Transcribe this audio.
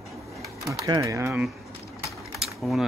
Okay, I want